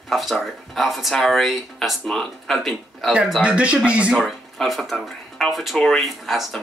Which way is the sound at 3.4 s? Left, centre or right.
Centre.